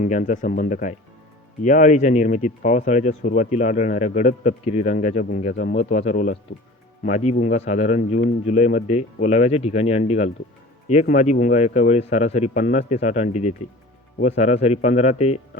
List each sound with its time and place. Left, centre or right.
0.0 s speech: left